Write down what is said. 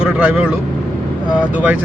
ഡ്രൈവേ ഉള്ളൂ. ദുബായ്.